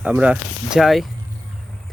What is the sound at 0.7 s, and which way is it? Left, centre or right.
Speech, centre.